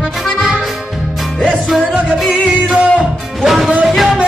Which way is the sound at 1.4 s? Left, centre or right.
Centre.